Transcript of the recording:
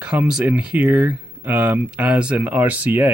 Comes in here as an RCA.